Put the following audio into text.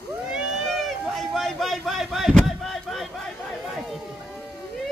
Vai, vai, vai, vai, vai, vai, vai, vai, vai, vai.